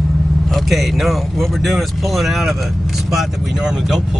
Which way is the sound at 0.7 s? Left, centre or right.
Centre.